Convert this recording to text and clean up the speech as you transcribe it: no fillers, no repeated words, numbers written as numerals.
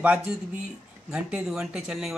बावजूद भी घंटे 2 घंटे चलने के।